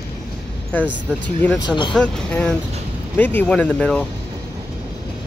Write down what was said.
Has the two units on the front and maybe one in the middle.